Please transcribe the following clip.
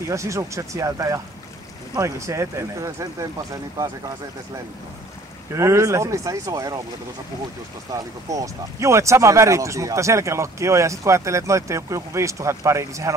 Jo sisukset sieltä ja noinkin se etenee. Nyt kun se sen tempasee, niin pääseeköhän se edes lentoon? Kyllä. On niissä iso ero, mutta kun tuossa puhuit just tuosta niin koosta. Joo, että sama väritys, mutta selkälokki joo. Ja sitten kun ajattelee, että noitte joku 5000 pari, niin sehän